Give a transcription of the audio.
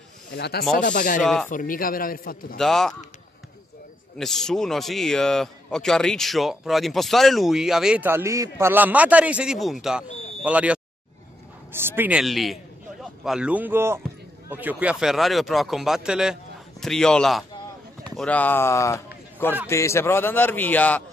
È la tassa da pagare per Formica per aver fatto da nessuno, sì, occhio a Riccio, prova ad impostare lui, Aveta lì, parla Matarese di punta, palla arriva Spinelli, va a lungo, occhio qui a Ferrario che prova a combattere, Triola, ora Cortese prova ad andare via.